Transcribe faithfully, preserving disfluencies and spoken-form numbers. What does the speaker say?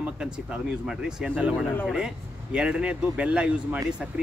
ನಮಕ್ ಅಂತ ಸಿಗ್ತದೆ, ಅದನ್ನ ಯೂಸ್ ಮಾಡ್ರಿ, ಸೇಂದ ಲವಣ ಅಂತ ಹೇಳಿ. ಎರಡನೇದ್ದು ಬೆಲ್ಲ ಯೂಸ್ ಮಾಡಿ, ಸಕ್ಕರೆ.